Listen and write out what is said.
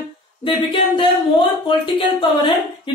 They became the more political power and